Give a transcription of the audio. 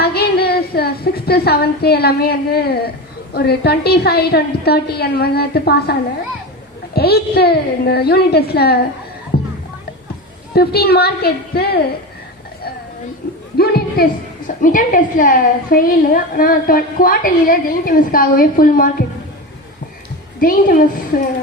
Again sixth, seventh எல்லாமே வந்து ஒரு 25, 20, 30 அந்த மாதிரி தான் எடுத்து பாஸ் ஆனேன். எயித்து இந்த யூனிட் டெஸ்ட்டில் 15 மார்க் எடுத்து, unit test, midterm டெஸ்ட்டில் ஃபெயிலு. ஆனால் குவார்டர்லியில் ஜெயந்தி மிஸ்க்காகவே ஃபுல் மார்க் எடுத்து, ஜெயந்தி மிஸ்.